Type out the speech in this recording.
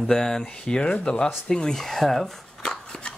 Then here, the last thing we have